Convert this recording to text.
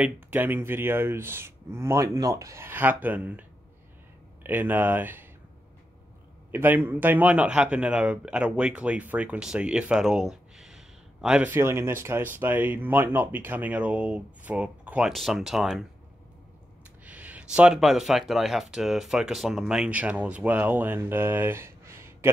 Gaming videos might not happen in a... They might not happen at a weekly frequency, if at all. I have a feeling in this case they might not be coming at all for quite some time. Cited by the fact that I have to focus on the main channel as well and get